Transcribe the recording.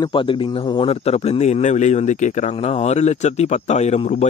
பார்த்துக்கிட்டிங்கன்னா ஓனர் தரப்புலேருந்து என்ன விலை வந்து கேட்குறாங்கன்னா 6,10,000 ரூபாய்.